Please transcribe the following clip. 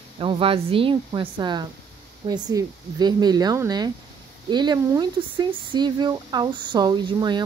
É um vasinho com esse vermelhão, né? Ele é muito sensível ao sol e de manhã